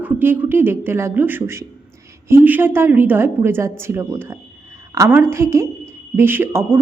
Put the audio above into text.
খুঁটিয়ে খুঁটিয়ে দেখতে লাগলো শশী। হিংসায় তার হৃদয় পুড়ে যাচ্ছিল বোধহয়। আমার থেকে বেশি অপরূপ।